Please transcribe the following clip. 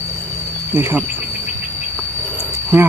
นี่ครับ งา